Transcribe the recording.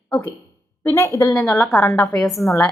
okay, പിന്നെ ഇതിൽ നിന്നുള്ള കറണ്ട് അഫയേഴ്സ് എന്നുള്ള